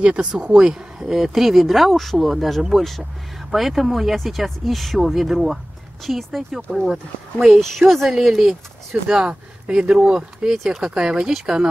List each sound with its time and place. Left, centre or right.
0.0 s speech: right
0.7 s speech: centre
7.5 s speech: centre
9.1 s speech: centre
10.6 s speech: centre
11.0 s speech: centre